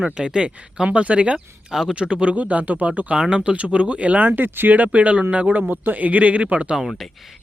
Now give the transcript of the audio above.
ఉన్నట్లయితే కంపల్సరీగా ఆకు చుట్టు పురుగు, దాంతోపాటు కాండం తొలుచు పురుగు, ఎలాంటి చీడపీడలు ఉన్నా కూడా మొత్తం ఎగిరెగిరి పడుతూ ఉంటాయి.